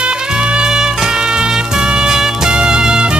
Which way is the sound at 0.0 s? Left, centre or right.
Right.